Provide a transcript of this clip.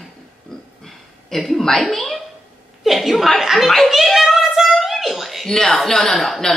If you my man? Yeah, if you my, I mean, you getting that all the time anyway. No.